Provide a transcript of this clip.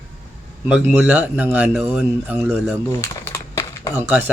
Magmula na nga noon ang lola mo ang.